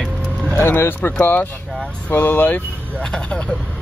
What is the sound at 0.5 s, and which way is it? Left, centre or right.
Speech, left.